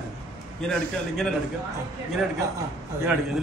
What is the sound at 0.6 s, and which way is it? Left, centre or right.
Speech, centre.